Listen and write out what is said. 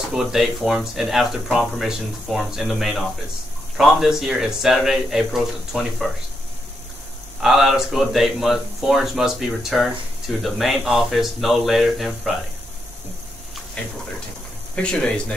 School date forms and after prom permission forms in the main office. Prom this year is Saturday, April the 21st. All out of school date forms must be returned to the main office no later than Friday, April 13th. Picture Day is next.